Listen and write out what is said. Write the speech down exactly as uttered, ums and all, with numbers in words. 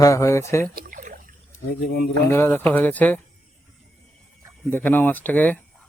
হ্যাঁ, হয়ে গেছে। এই যে বন্ধুরা, বন্ধুরা দেখো হয়ে গেছে, দেখে নাও মাছটাকে।